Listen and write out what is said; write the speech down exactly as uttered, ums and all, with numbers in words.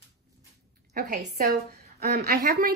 Okay, so um, I have my